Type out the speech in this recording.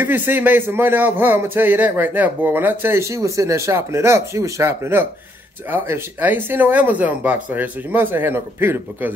QVC made some money off her, I'm gonna tell you that right now, boy. When I tell you she was sitting there shopping it up, she was shopping it up. I ain't seen no Amazon box on here, so she must have had no computer, because